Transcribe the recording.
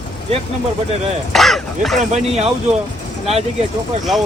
એક નંબર બટેટા હે. વિક્રમભાઈ ની આવજો અને આ જગ્યાએ ચોક્કસ લાવો.